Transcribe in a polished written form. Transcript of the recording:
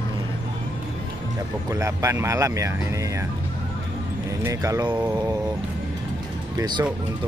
Ya pukul 8 malam ya ini ya. Ini kalau besok untuk